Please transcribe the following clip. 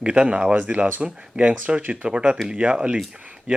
गीतांना आवाज दिला असून गँगस्टर चित्रपटातील या अली या.